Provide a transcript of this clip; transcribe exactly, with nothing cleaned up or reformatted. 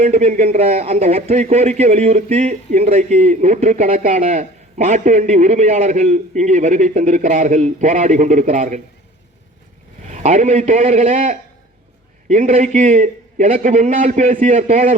வேண்டும் என்கின்ற அந்த ஒற்றை கோரிக்கை வலியுறுத்தி இன்றைக்கு நூற்றுக்கணக்கான மாட்டு வண்டி உரிமையாளர்கள் இங்கே வருகை தந்திருக்கிறார்கள், போராடி கொண்டிருக்கிறார்கள். அருமை தோழர்களே, இன்றைக்கு எனக்கு முன்னால் பேசிய தோழர்.